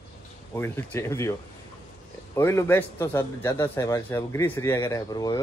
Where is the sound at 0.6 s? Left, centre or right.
Centre.